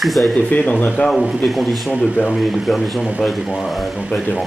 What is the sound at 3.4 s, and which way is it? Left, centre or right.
Speech, centre.